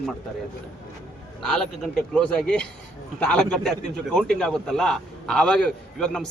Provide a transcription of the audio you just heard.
ಮಾಡ್ತಾರೆ ಅಂತ. 4 ಗಂಟೆ ಕ್ಲೋಸ್ ಆಗಿ 4 ಗಂಟೆ 10 ನಿಮಿಷ ಕೌಂಟಿಂಗ್ ಆಗುತ್ತಲ್ಲ, ಆವಾಗ ಇವಾಗ ನಮ್ಮ.